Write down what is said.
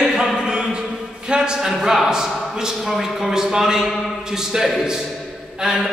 Conclude cats and brass, which corresponding to states, and